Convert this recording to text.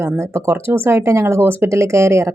വന്ന്. ഇപ്പോൾ കുറച്ച് ദിവസമായിട്ട് ഞങ്ങൾ ഹോസ്പിറ്റലിൽ കയറി.